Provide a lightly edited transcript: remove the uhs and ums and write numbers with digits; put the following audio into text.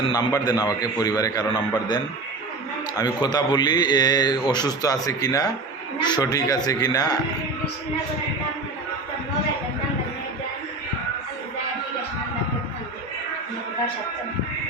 Number দেন আমাকে, পরিবারে কারো নাম্বার দেন, আমি কথা বলি, এ অসুস্থ আছে কিনা, সঠিক আছে কিনা। বেশি না করেন, আপনার একটা মোবাইলের নাম্বার নিয়ে দেন, আমি যাই বিকাশ নাম্বার ফোন দিই আমার বাসার তো।